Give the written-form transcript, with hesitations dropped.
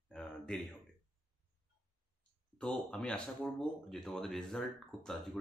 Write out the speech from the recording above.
দেরি হবে। তো আমি আশা করব যে তোমাদের রেজাল্ট খুব তাড়াতাড়ি।